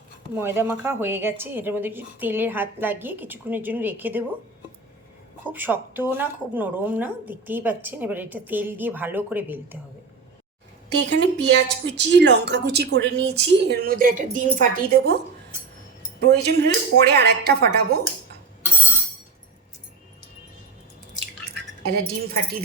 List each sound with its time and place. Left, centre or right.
0.3 s a woman's voice: centre
5.5 s a woman's voice: centre
10.8 s speech: right
16.2 s speech: right
21.9 s speech: right